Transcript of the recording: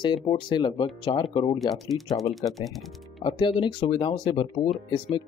Airport से लगभग 4 करोड़ यात्री ट्रैवल करते हैं। अत्याधुनिक सुविधाओं से भरपूर इसमें।